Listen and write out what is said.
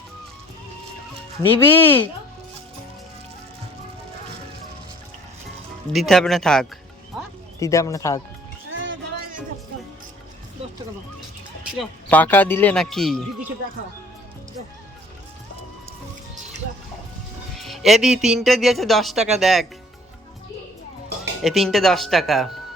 নিবি? দিতে হবে না, থাক, দিতে হবে না, থাক। পাকা দিলে নাকি? এদি তিনটে দিয়েছে 10 টাকা, দেখ, এ তিনটে 10 টাকা।